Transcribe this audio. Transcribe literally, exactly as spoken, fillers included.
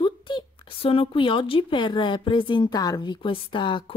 Tutti, sono qui oggi per presentarvi questa.